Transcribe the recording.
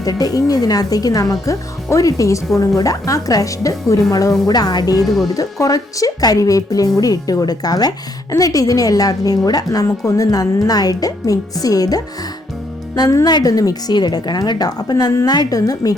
ഇനി ഇതിനകത്തേക്ക് നമുക്ക് ഒരു ടീസ്പൂണും കൂടെ ആ ക്രഷ്ഡ് കുരുമുളകും കൂടെ ആഡ് ചെയ്ത് കൊടുത്ത് കുറച്ച് കരിവേപ്പിലയും കൂടി ഇട്ട് കൊടുക്കാവേ. എന്നിട്ട് ഇതിനെ എല്ലാത്തിനെയും കൂടെ നമുക്കൊന്ന് നന്നായിട്ട് മിക്സ് ചെയ്ത് നന്നായിട്ടൊന്ന് മിക്സ് ചെയ്തെടുക്കണം കേട്ടോ. അപ്പം നന്നായിട്ടൊന്ന് മിക്സ്